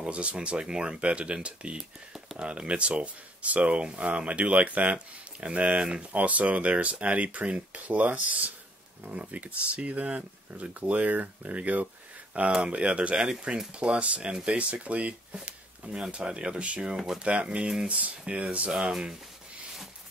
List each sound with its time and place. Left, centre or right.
0.0 s speech: right
6.1 s speech: right
12.6 s speech: right
15.3 s speech: right
16.9 s speech: centre
17.2 s speech: right
18.8 s speech: centre